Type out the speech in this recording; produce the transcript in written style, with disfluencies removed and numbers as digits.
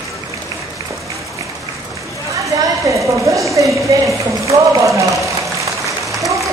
Ajde, ajde, podržite ih pljeskom, slobodno.